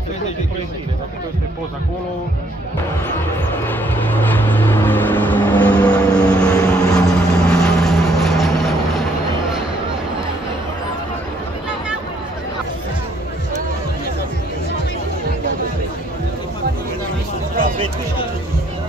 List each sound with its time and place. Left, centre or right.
3.6 s vehicle: centre